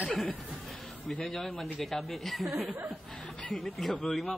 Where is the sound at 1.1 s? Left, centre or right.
Centre.